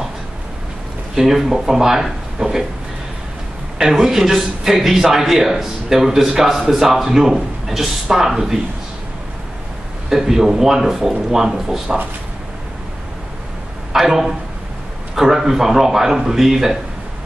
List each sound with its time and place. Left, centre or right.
1.1 s a man's voice: centre
2.3 s a sound: centre
3.9 s a man's voice: centre
10.0 s a man's voice: centre
13.9 s a man's voice: centre